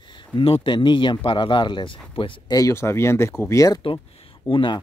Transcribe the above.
No tenían para darles, pues ellos habían descubierto una